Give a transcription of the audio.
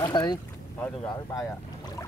Thôi tôi gỡ bay à.